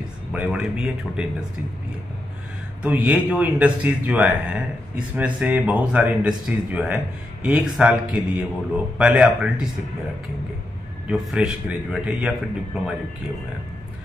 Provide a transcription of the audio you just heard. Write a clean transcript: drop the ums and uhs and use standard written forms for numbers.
बड़े बड़े भी है, छोटे इंडस्ट्रीज भी है। तो ये जो इंडस्ट्रीज जो आए हैं, इसमें से बहुत सारे इंडस्ट्रीज जो है एक साल के लिए वो लोग पहले अप्रेंटिसशिप में रखेंगे, जो फ्रेश ग्रेजुएट है या फिर डिप्लोमा जो किए हुए हैं।